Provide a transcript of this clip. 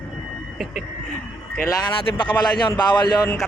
Kailangan natin pakawalan yon, bawal yon.